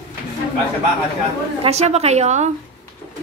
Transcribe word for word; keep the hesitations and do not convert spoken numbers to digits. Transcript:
Kasya ba? Kasya? Kasya ba kayo?